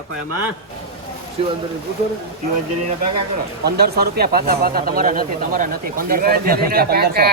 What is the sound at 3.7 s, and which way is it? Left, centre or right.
Speech, right.